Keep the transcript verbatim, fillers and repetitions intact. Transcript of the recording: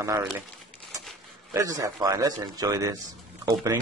Not really. Let's just have fun. Let's enjoy this opening.